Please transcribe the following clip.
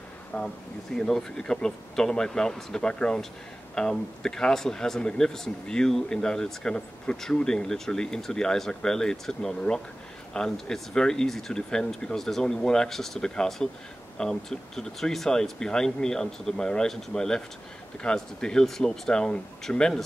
You see a couple of Dolomite mountains in the background. The castle has a magnificent view in that it's kind of protruding literally into the Eisack Valley. It's sitting on a rock, and it's very easy to defend because there's only one access to the castle. To the three sides behind me and to my right and to my left, the hill slopes down tremendously.